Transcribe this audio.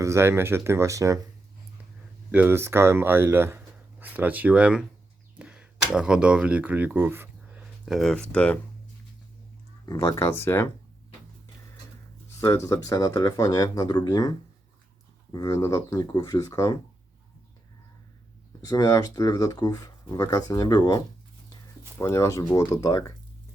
Zajmę się tym właśnie, ile zyskałem, a ile straciłem na hodowli królików w te wakacje. Sobie to zapisałem na telefonie, na drugim, w notatniku wszystko. W sumie aż tyle wydatków w wakacje nie było, ponieważ było to tak.